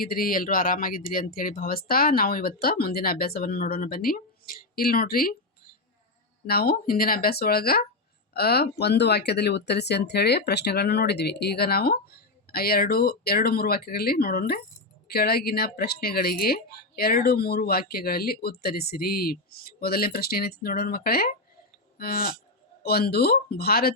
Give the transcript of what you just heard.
ಇದ್ರಿ ಎಲ್ಲರೂ ಆರಾಮಾಗಿದ್ರಿ ಅಂತ ಹೇಳಿ ಭಾವಿಸ್ತಾ ನಾವು ಇವತ್ತು ಮುಂದಿನ ಅಭ್ಯಾಸವನ್ನು ನೋಡೋಣ ಬನ್ನಿ. ಇಲ್ಲಿ ನೋಡ್ರಿ, ನಾವು ಹಿಂದಿನ ಅಭ್ಯಾಸ ಒಳಗೆ ಒಂದು ವಾಕ್ಯದಲ್ಲಿ ಉತ್ತರಿಸಿ ಅಂತ ಹೇಳಿ ಪ್ರಶ್ನೆಗಳನ್ನು ನೋಡಿದ್ವಿ. ಈಗ ನಾವು ಎರಡು ಎರಡು ಮೂರು ವಾಕ್ಯಗಳಲ್ಲಿ ನೋಡೋಣ. ಕೆಳಗಿನ ಪ್ರಶ್ನೆಗಳಿಗೆ ಎರಡು ಮೂರು ವಾಕ್ಯಗಳಲ್ಲಿ ಉತ್ತರಿಸಿರಿ. ಮೊದಲನೇ ಪ್ರಶ್ನೆ ಏನೈತಿ ನೋಡೋಣ ಮಕ್ಕಳೇ. ಒಂದು, ಭಾರತ.